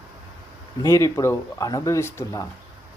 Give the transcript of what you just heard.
మీరు ఇప్పుడు అనుభవిస్తున్న.